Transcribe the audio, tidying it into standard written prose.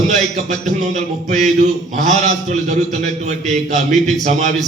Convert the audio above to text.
1835 మహారాష్ట్రలో జరుగుతున్నటువంటి యొక్క మీటింగ్ సమావేశం.